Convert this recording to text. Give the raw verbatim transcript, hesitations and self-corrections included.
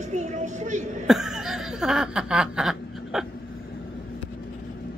Fool don't sleep.